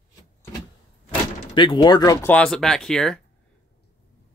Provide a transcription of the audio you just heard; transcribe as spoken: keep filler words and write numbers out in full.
Big wardrobe closet back here.